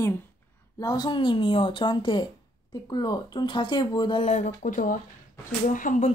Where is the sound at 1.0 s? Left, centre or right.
Left.